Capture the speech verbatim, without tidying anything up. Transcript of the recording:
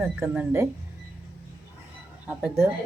നിൽക്കുന്നുണ്ട്. അപ്പോൾ ഇത്.